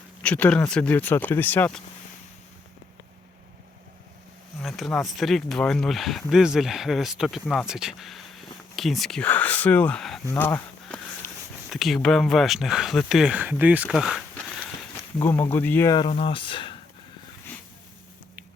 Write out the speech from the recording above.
14 950. 13 рік, 2.0 дизель, 115 кінських сил на таких БМВшних литих дисках. Гума Goodyear у нас.